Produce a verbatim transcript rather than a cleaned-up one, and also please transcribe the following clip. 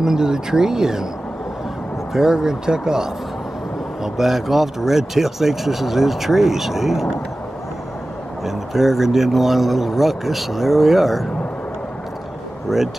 Into the tree, and the peregrine took off. I'll back off. The red tail thinks this is his tree, see? And the peregrine didn't want a little ruckus, so there we are. Red.